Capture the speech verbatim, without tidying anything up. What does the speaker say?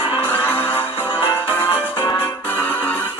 (no speech)